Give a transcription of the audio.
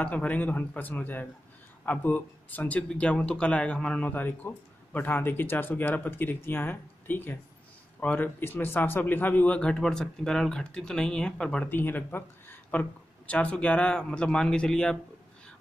में भरेंगे तो 100% हो जाएगा। अब संक्षिप्त विज्ञापन तो कल आएगा हमारा 9 तारीख को, बट हाँ देखिए 411 पद की रिक्तियाँ हैं, ठीक है। और इसमें साफ साफ लिखा भी हुआ घट बढ़ सकती है, बहरहाल घटती तो नहीं है पर बढ़ती हैं लगभग। पर 411 मतलब मान के चलिए आप।